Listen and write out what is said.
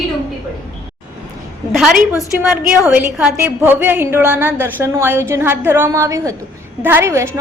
ઉમટી પડી. ધારી પુષ્ટિમાર્ગીય હવેલી ખાતે ભવ્ય હિંડોળાના દર્શનનું આયોજન હાથ ધરવામાં આવ્યું હતું. ધારી વૈષ્ણવ.